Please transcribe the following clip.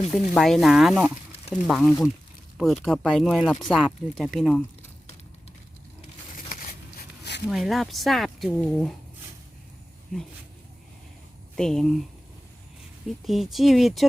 มันเป็นใบหนาเนาะเป็นบังพุ่นเปิดเข้าไปหน่วยรับทราบอยู่จ้ะพี่น้อง หน่วยรับทราบอยู่ นี่ แตง วิถีชีวิตช